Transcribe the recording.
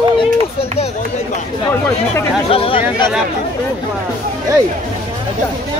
Le puso el dedo y ahí va. Está subiendo la pitufa. ¡Ey!